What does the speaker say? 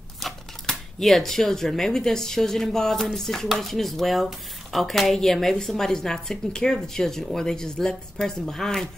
Yeah, children. Maybe there's children involved in the situation as well. Okay, yeah, maybe somebody's not taking care of the children, or they just left this person behind.